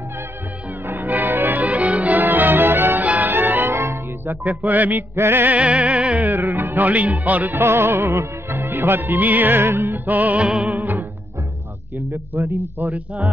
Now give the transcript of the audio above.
Y ella que fue mi querer, no le importó mi abatimiento. ¿A quién le puede importar?